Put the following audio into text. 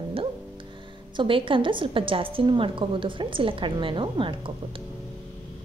So ಬೇಕಂದರೆ ಸ್ವಲ್ಪ ಜಾಸ್ತಿನೂ ಮಾಡ್ಕೋಬೋದು ಫ್ರೆಂಡ್ಸ್, ಇಲ್ಲ ಕಡಿಮೆನೂ ಮಾಡ್ಕೋಬೋದು.